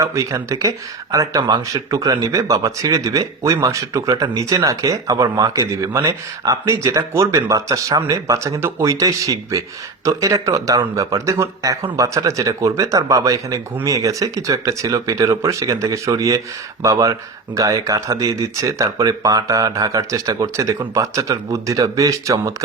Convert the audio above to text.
ওইখান থেকে আরেকটা মাংসের টুকরা নিবে, বাবা ছিঁড়ে দিবে, ওই মাংসের টুকরাটা নিচে না খেয়ে আবার মাকে দিবে। মানে আপনি যেটা করবেন বাচ্চার সামনে, বাচ্চা কিন্তু ওইটাই শিখবে। তো এটা একটা দারুণ ব্যাপার। দেখুন এখন বাচ্চাটা যেটা করবে, তার বাবা এখানে ঘুমিয়ে গেছে, কিছু একটা ছিল পেটের ওপর, সেখান থেকে সরিয়ে বাবার গায়ে কাঁথা দিয়ে দিচ্ছে, তারপরে পাটা ঢাকার চেষ্টা করছে। দেখুন বাচ্চাটার বুদ্ধিটা বেশ চমৎকার।